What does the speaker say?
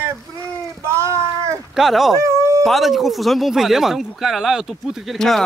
Free bar. Cara, ó, para de confusão e vamos vender, mano. Estamos com o cara lá, eu tô puto com aquele cara.